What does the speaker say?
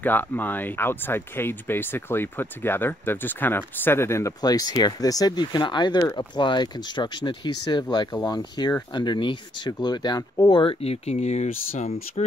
Got my outside cage basically put together. I've just kind of set it into place here. They said you can either apply construction adhesive like along here underneath to glue it down, or you can use some screw